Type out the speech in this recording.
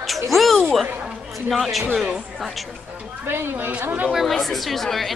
True! It's not true. Not true. But anyway, I don't know where my sisters were.